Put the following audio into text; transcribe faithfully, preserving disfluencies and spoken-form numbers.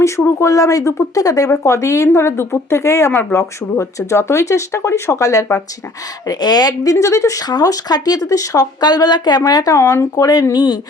শুরু করলাম এই দুপুর থেকে, দেখবে কদিন ধরে দুপুর থেকেই আমার ব্লগ শুরু হচ্ছে। যতই চেষ্টা করি সকালে আর পারছি না। আর একদিন যদি একটু সাহস খাটিয়ে যদি সকালবেলা ক্যামেরাটা অন করে নিই।